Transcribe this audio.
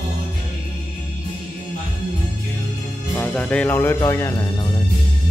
Và giờ đây lau lướt coi nha, là lau lướt.